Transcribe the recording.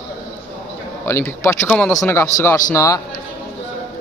Olimpik Bakı komandasının qapısı qarşısına.